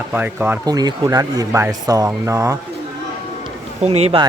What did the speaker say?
ปล่อยก่อนพรุ่งนี้ครูนัดอีกบ่าย 2เนาะ พรุ่งนี้บ่าย